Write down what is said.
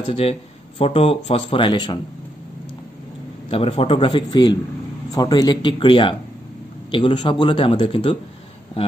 যে photo phosphorylation, তারপরে photographic film, photo electric ক্রিয়া, এগুলো সবগুলোতে আমাদের কিন্তু।